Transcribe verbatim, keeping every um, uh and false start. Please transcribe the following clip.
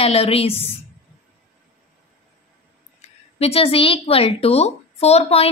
Calories, which is equal to four point.